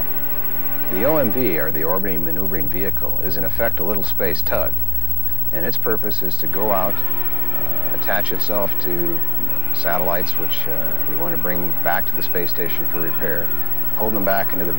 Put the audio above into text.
The OMV, or the Orbiting Maneuvering Vehicle, is in effect a little space tug, and its purpose is to go out, attach itself to satellites which we want to bring back to the space station for repair, pull them back into the